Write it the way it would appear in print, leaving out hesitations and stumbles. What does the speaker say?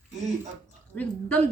एकदम।